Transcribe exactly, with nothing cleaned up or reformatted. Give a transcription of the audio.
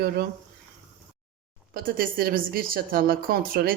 Patateslerimizi bir çatalla kontrol